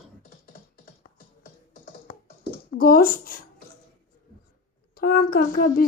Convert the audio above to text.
Ghost. Tamam kanka, biz.